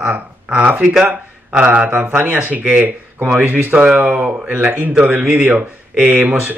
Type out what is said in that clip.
África, a la Tanzania, así que como habéis visto en la intro del vídeo, hemos